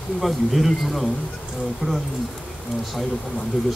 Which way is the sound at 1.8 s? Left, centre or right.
Right.